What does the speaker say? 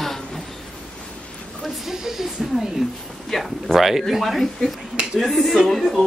Oh, it's different this time. Yeah. Right? You water? It's so cool.